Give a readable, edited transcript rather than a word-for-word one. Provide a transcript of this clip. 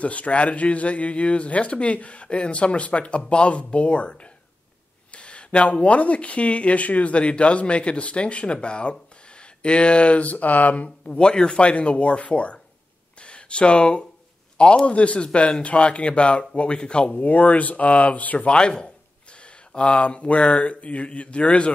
The strategies that you use. It has to be, in some respect, above board. Now, one of the key issues that he does make a distinction about is what you're fighting the war for. So all of this has been talking about what we could call wars of survival, where there is a